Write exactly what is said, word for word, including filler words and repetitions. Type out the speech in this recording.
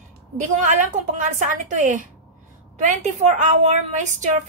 Hindi ko nga alam kung pang saan ito eh. twenty-four hour moisture.